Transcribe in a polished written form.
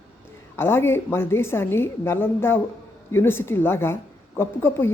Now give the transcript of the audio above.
అలాగే మన దేశాన్ని నలంద యూనివర్సిటీ లాగా గొప్ప గొప్ప.